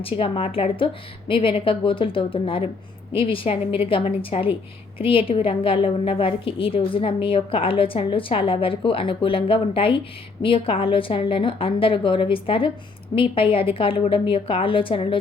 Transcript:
మంచిగా మాట్లాడుతూ మీ వెనుక గోతులు తవ్వుతున్నారు. ఈ విషయాన్ని మీరు గమనించాలి. క్రియేటివ్ రంగాల్లో ఉన్నవారికి ఈ రోజున మీ యొక్క ఆలోచనలు చాలా వరకు అనుకూలంగా ఉంటాయి. మీ యొక్క ఆలోచనలను అందరూ గౌరవిస్తారు. మీ పై అధికారులు కూడా మీ యొక్క ఆలోచనలు.